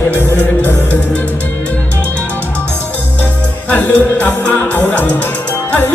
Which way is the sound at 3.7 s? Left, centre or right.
Left.